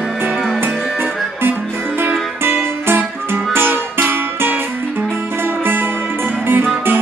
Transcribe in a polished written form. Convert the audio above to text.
(no speech)